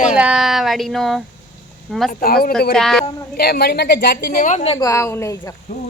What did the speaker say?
વાડીનો મસ્ત મસ્ત ચા. એ મણીમાં કે જાતી નહીં હો, મેં કહ્યું, હા, હું નહીં જાઉં.